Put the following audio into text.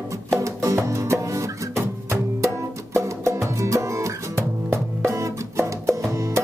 (no speech)